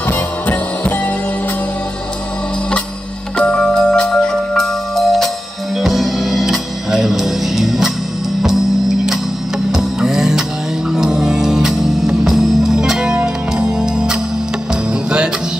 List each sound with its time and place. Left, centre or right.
0.1 s music: left
3.3 s music: centre